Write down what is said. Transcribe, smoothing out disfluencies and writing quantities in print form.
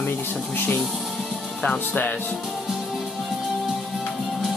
Media Centre machine downstairs.